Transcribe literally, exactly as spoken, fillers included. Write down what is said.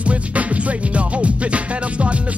Switch, perpetrating the whole bitch, and I'm starting to.